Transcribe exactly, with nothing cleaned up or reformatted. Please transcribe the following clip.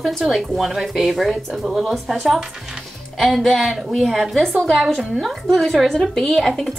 Elephants are like one of my favorites of the Littlest Pet Shops. And then we have this little guy, which I'm not completely sure, is it a bee? I think it's